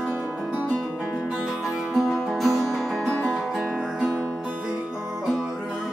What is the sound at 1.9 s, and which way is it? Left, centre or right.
Music, centre.